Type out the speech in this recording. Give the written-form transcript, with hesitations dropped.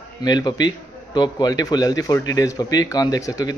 Male puppy, top quality, full healthy, 40 days puppy. कान देख सकते हो।